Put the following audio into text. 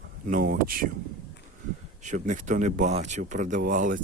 Ночью, щоб ніхто не бачив, продавали.